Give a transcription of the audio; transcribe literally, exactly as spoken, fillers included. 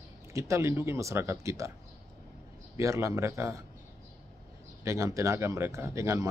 Kita lindungi masyarakat kita. Biarlah mereka dengan tenaga mereka, dengan